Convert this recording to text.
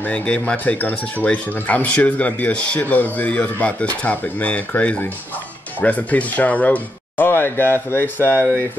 Man, gave my take on the situation. I'm sure there's gonna be a shitload of videos about this topic, man. Crazy. Rest in peace to Shawn Rhoden. All right, guys, today's Saturday. It's